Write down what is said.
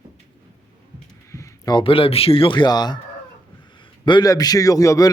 Ya böyle bir şey yok ya. Böyle bir şey yok ya. Böyle.